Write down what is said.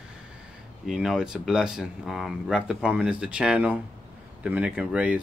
You know, it's a blessing. Rap Department is the channel. Dominican Ray is